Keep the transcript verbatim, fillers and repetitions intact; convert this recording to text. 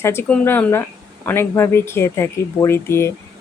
ছাঁচি কুমড়ো আমরা অনেকভাবেই খেয়ে থাকি, বড়ি দিয়ে।